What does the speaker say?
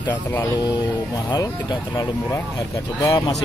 Tidak terlalu mahal, tidak terlalu murah. Harga domba masih